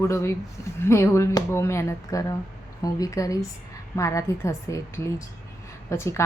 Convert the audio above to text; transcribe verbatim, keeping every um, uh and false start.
બી, મેહુલ બી બહુ મહેનત કરો, હું બી કરીશ, મારાથી થશે એટલી જ. પછી.